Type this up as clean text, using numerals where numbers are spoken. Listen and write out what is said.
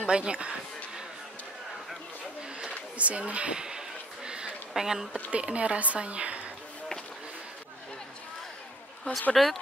Banyak di sini. Pengen petik nih rasanya. Господи.